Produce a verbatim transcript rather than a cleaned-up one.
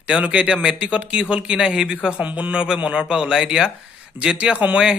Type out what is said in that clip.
তেওঁলোকে এতিয়া মেট্ৰিকত কি হ'ল কি নাই সেই বিষয়ে সম্পূৰ্ণৰূপে মনৰ পৰা ওলাই দিয়া। যেতিয়া সময়।